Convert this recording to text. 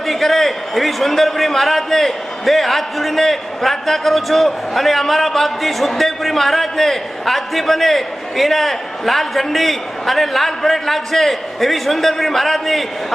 કરે એવી સુંદરપુરી મહારાજને બે હાથ જોડીને પ્રાર્થના કરું છું. અને અમારા બાપજી સુખદેવપુરી મહારાજને આજથી બને એના લાલ ઝંડી અને લાલ પરેડ લાગશે એવી સુંદરપુરી મહારાજની.